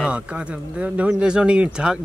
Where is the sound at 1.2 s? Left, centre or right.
Centre.